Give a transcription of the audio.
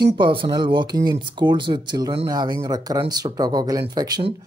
Personnel working in schools with children having recurrent streptococcal infection.